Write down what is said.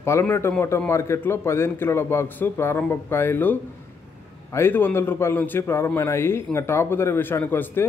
Palamaner tomato మార్కెట్లో 15 కిలోల box ప్రారంభ కాయలు 500 రూపాయల నుంచి ప్రారంభమైనాయి. ఇంకా టాప్ ధర విషయానికి వస్తే.